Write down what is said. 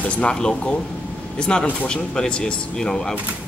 It's not local. It's not unfortunate, but it's you know, I